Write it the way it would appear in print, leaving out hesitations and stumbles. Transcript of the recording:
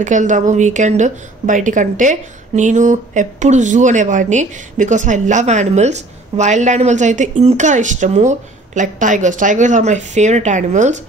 వెళ్దాము వీకెండ్ బయటికంటే నేను ఎప్పుడు జూ అనేవాడిని, because I love animals. Wild animals అయితే ఇంకా ఇష్టము, like tigers. Tigers are my favourite animals.